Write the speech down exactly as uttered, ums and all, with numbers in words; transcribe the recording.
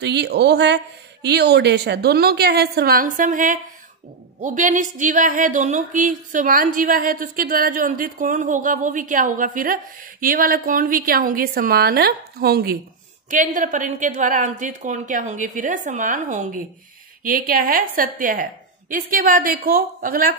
तो ये ओ है, ये ओ डैश है, दोनों क्या है, सर्वांगसम है, उभयनिष्ठ जीवा है, दोनों की समान जीवा है, तो उसके द्वारा जो अंतरित कोण होगा वो भी क्या होगा, फिर ये वाला कोण भी क्या होंगे, समान होंगे। केंद्र पर इनके द्वारा अंतरित कोण क्या होंगे, फिर समान होंगे। ये क्या है, सत्य है। इसके बाद देखो अगला।